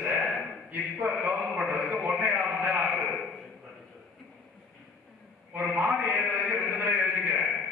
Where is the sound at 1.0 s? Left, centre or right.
Right.